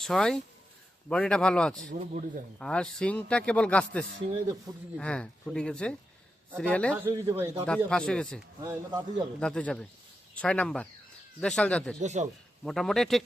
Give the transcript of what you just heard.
6, বডিটা ভালো আছে। গরু বডি দেখেন। আর শিংটা কেবল গাছতেছে। সিংহে যে ফুটে গেছে। হ্যাঁ, ফুটে গেছে সিরিয়ালে। ফাঁস হয়ে গেছে ভাই, দাঁত ফাঁস হয়ে গেছে। হ্যাঁ, এটা দাঁতে যাবে। দাঁতে যাবে। 6 নাম্বার, দেশাল জাতের। দেশাল। মোটামুটি ঠিক।